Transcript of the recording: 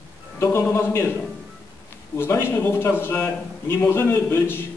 Dokąd ona zmierza? Uznaliśmy wówczas, że nie możemy być